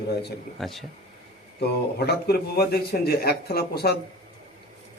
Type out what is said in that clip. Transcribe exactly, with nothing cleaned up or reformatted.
রয়েছে আর কি। আচ্ছা। তো হঠাৎ করে প্রভুপাদ দেখছেন যে এক থালা প্রসাদ।